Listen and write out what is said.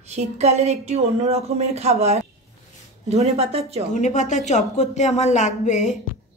শীতকালের একটি অন্য রকমের খাবার ধনেপাতার চপ। ধনেপাতার চপ করতে আমার লাগবে।